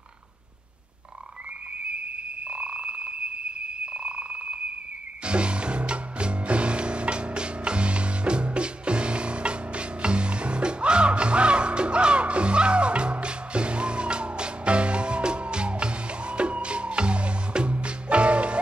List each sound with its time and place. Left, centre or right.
2.4 s a sound: right
3.8 s telephone: right
5.2 s music: right